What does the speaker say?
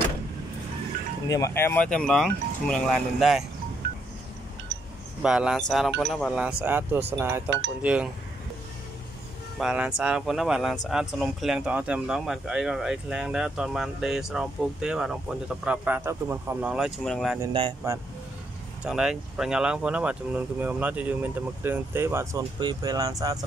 នេះមកអែមមកតែម្ដងជាមួយនឹងឡាននេះដែរបាទឡានស្អាតបងប្អូនណាបាទឡានស្អាតទស្សនាឲ្យបងប្អូនយើងបាទឡានស្អាតបងប្អូនណាបាទឡានស្អាតសំណុំឃ្លាំងទាំងអស់តែម្ដងបាទកៅអីក៏កៅអីឃ្លាំងដែរអត់ទាន់បានដេស្រោមពូកទេបាទបងប្អូនយកទៅប្រើប្រាស់ទៅគឺមិនខំម្ដងឡើយជាមួយនឹងឡាននេះដែរបាទចង់ដែរប្រញាប់ឡើងបងប្អូនណាបាទចំនួនគឺមានកំណត់យើងមានតែមួយគ្រឿងទេបាទ02ពេលឡានស្អាត។